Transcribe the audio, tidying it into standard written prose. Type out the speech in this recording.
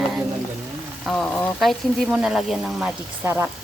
Lagyan ng ganyan. Oo, kahit hindi mo nalagyan ng Magic Sarap.